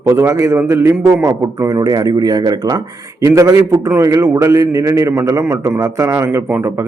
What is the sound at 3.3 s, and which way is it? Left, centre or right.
A man's voice, right.